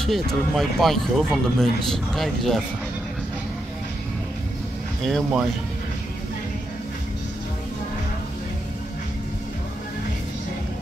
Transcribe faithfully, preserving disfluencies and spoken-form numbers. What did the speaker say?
Schitterend mooi pandje hoor van de munt. Kijk eens even. Heel mooi.